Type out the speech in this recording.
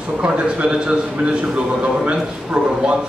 So current expenditures, Ministry of Local Government, Program 1.